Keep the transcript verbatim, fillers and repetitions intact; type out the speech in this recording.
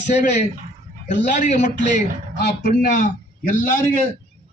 ಸೇವೆ ಎಲ್ಲರಿಗೆ ಮುಟ್ಲಿ, ಆ ಪುಣ್ಯ ಎಲ್ಲರಿಗೆ.